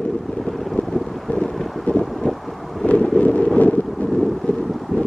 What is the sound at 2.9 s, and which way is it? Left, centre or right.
Wind noise, left.